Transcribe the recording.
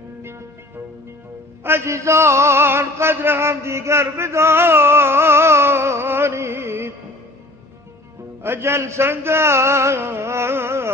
عزیزان قدر همدیگر بدانید، اجل سنگ.